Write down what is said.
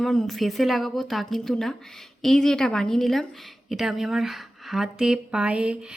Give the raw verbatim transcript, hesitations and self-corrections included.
আমার ফেসে লাগাবো তা কিন্তু না। এই যে এটা বানিয়ে নিলাম, এটা আমি আমার হাতে, পায়ে।